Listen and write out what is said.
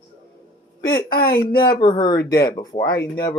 Bitch, I ain't never heard that before. I ain't never